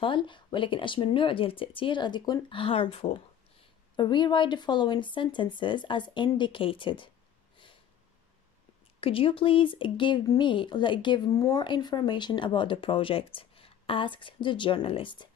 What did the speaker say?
ولكن اش من نوع ديال التأثير؟ غادي يكون harmful. Rewrite the following sentences as indicated. Could you please give me, like, give more information about the project? Asked the journalist.